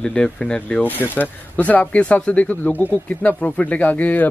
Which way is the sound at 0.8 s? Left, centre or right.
Left.